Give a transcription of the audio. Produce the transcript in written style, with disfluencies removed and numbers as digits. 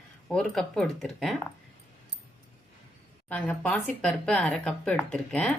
1 cup எடுத்திருக்கேன். பாருங்க, பாசிப்பருப்பு அரை கப்பு எடுத்திருக்கேன்.